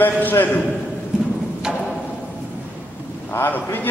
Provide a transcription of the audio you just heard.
Vepředu. Ano, klidně.